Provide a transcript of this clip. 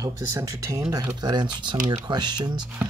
I hope this entertained. I hope that answered some of your questions.